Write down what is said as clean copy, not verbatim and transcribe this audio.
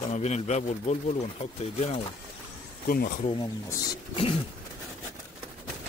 ما بين الباب والبلبل، ونحط ايدينا وتكون مخرومه من النص.